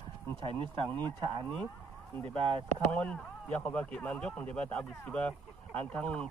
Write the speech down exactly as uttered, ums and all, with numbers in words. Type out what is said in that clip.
Chinese rangni cha·ani indeba skangon iakoba ge·manjok indeba da·a bilsiba an·tang.